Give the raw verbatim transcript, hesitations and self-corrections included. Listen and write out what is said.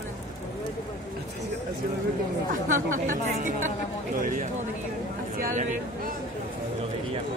Lo diría. Hacia Alberto. Lo diría.